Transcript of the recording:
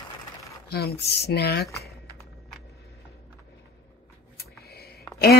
snack.